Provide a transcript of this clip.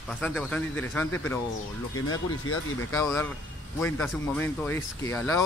Bastante, bastante interesante, pero lo que me da curiosidad y me acabo de dar cuenta hace un momento es que al lado